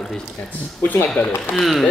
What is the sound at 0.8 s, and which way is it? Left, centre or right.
Speech, left.